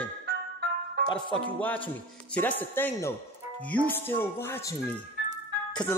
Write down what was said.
Why the fuck you watching me? See, that's the thing though. You still watching me. Cause a